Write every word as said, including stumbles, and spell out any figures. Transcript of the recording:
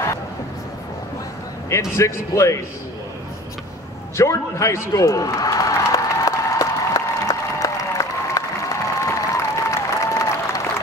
In sixth place, Jordan High School.